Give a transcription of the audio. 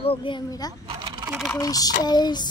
हो गया मेरा। ये देखो शेल्स।